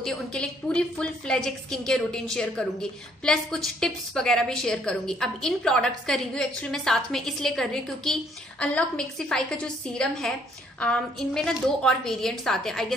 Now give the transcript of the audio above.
उनके लिए पूरी फुल फ्लेज एक skin care routine share करूंगी, प्लस कुछ टिप्स वगैरह भी शेयर करूंगी। अब इन प्रोडक्ट्स का रिव्यू एक्चुअली मैं साथ में इसलिए कर रही हूँ क्योंकि अनलॉक मिक्सीफाई का जो सीरम है, इनमें ना दो और वेरिएंट्स आते हैं। आई।